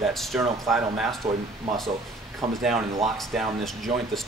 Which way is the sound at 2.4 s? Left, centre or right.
Right.